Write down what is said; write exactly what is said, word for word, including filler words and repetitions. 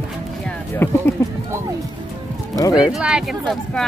Yeah. Yeah. Fully, fully. Okay. Please like and subscribe.